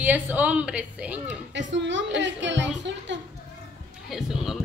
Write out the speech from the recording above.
Y es hombre, señor. Es un hombre el que la insulta. Es un hombre.